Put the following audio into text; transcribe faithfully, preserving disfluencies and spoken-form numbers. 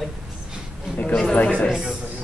It goes like this.